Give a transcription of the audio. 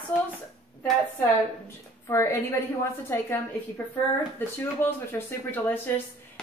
That's for anybody who wants to take them. If you prefer the chewables, which are super delicious,